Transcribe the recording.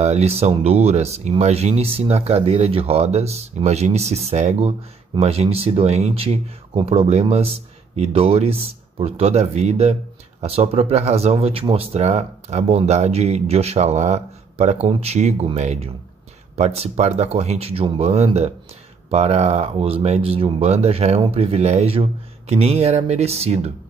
Lhes são duras, imagine-se na cadeira de rodas, imagine-se cego, imagine-se doente, com problemas e dores por toda a vida. A sua própria razão vai te mostrar a bondade de Oxalá para contigo, médium. Participar da corrente de Umbanda para os médiuns de Umbanda já é um privilégio que nem era merecido.